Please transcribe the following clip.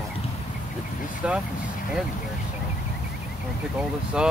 This stuff is everywhere, so I'm gonna pick all this up.